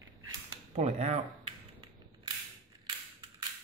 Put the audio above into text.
Pull it out.